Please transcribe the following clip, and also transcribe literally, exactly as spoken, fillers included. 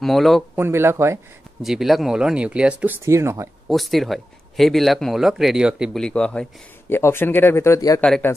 মৌল কোনবিলাক হয়? যিবিলাক মৌলৰ নিউক্লিয়াছটো স্থিৰ নহয়, অস্থিৰ হয়, সেইবিলাক মৌলক ৰেডিঅ' এক্টিভ বুলি কোৱা হয়। এই অপশ্যন কেইটাৰ ভিতৰত ইয়াৰ কাৰেক্ট।